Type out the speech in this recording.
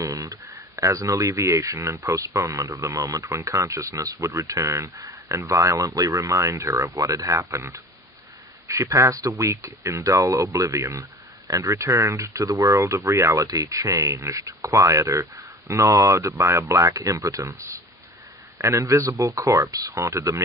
Wound as an alleviation and postponement of the moment when consciousness would return and violently remind her of what had happened. She passed a week in dull oblivion, and returned to the world of reality changed, quieter, gnawed by a black impotence. An invisible corpse haunted the